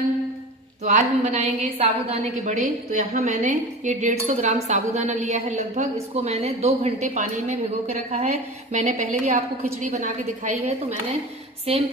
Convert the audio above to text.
तो आज हम बनाएंगे साबूदाने के बड़े। तो यहाँ मैंने ये 150 ग्राम साबूदाना लिया है लगभग। इसको मैंने 2 घंटे पानी में भिगो के रखा है। मैंने पहले भी आपको खिचड़ी बना के दिखाई है, तो मैंने सेम।